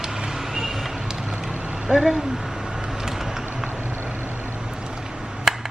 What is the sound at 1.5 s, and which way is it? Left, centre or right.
Vehicle, right.